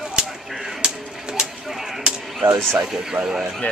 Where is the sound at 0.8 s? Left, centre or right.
Centre.